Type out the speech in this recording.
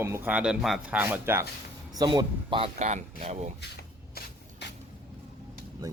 ผมลูกค้าเดินมาทางมาจากสมุทรปราการนะครับผม